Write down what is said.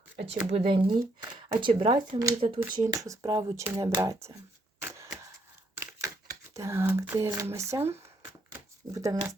а чи буде ні, а чи браться мені за ту чи іншу справу, чи не браться. Так, дивимося. Буде в нас.